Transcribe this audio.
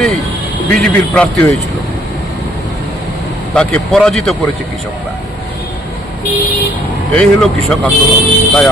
বিজেপির প্রার্থী হয়েছিল, তাকে পরাজিত করেছে কৃষকরা। এই হলো কৃষক আন্দোলন। তাই।